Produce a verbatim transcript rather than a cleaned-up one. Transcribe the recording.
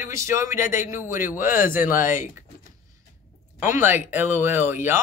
Was showing me that they knew what it was, and like, I'm like, L O L, y'all.